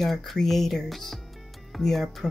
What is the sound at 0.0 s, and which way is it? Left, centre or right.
Speech, centre.